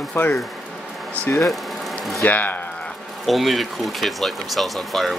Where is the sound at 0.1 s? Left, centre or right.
Left.